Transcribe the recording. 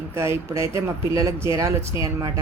ఇంకా ఇప్పుడైతే మా పిల్లలకు జ్వరాలు వచ్చినాయి అనమాట.